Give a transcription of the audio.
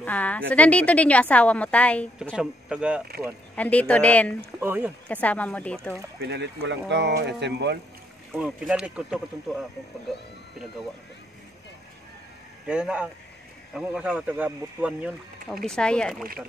Ah, so nandito din yung asawa mo, Tay? Taga kuan. Andito din. Oh, yun. Kasama mo dito. Pinalit mo lang to, assemble. Oh, pinalit ko to katunto ako pag pinagawa ko. Kaya na ang akong asawa taga Butuan yun. O, Bisaya.